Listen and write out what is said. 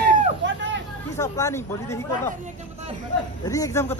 के छ प्लानिङ भोलिदेखिको? ल, रिएक्जामको।